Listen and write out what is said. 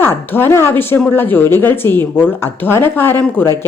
അധ്വാനം ആവശ്യമുള്ള ജോലികൾ ചെയ്യുമ്പോൾ അധ്വാന ഭാരം കുറയ്ക്കാൻ.